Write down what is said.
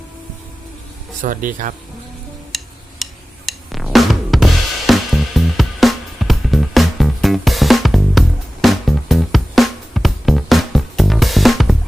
สวัสดีครับ